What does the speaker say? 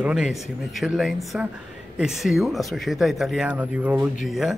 Veronesi, un'eccellenza, e SIU, la Società Italiana di Urologia.